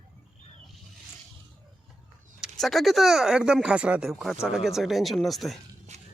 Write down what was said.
चकाकी तर एकदम खास राहते, चकाकीचं टेन्शन नसतंय.